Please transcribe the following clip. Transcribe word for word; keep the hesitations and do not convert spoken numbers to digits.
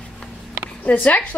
It's actually